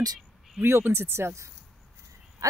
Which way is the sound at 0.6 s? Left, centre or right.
Right.